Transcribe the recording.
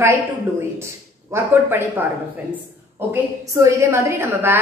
Try to do it. Work out பண்ணி பாருங்க friends. Okay, so இதே மாதிரி நம்ம.